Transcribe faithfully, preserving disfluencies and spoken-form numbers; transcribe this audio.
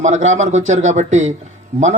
మన గ్రామానికి వచ్చారు కాబట్టి మన.